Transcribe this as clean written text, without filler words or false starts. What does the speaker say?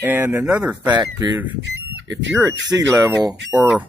And another fact is, if you're at sea level or